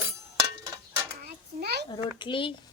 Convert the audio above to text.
રોટલી.